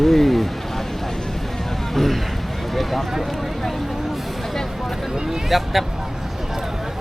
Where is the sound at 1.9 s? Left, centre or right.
Centre.